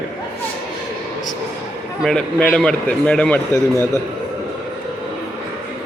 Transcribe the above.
Madam, madam वाटतंय, madam वाटतंय तुम्ही आता.